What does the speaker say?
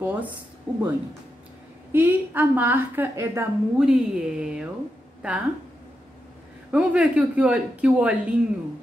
Após o banho. E a marca é da Muriel, tá? Vamos ver aqui o que o olhinho.